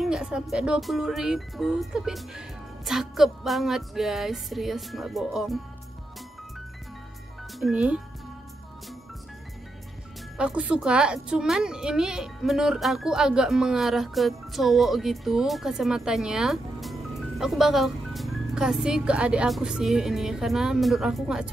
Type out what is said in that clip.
Nggak sampai 20.000, tapi cakep banget guys, serius nggak bohong. Ini aku suka, cuman ini menurut aku agak mengarah ke cowok gitu kacamatanya. Aku bakal kasih ke adik aku sih ini, karena menurut aku nggak.